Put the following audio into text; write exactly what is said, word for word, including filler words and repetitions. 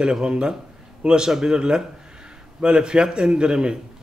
Telefondan ulaşabilirler. Böyle fiyat indirimi.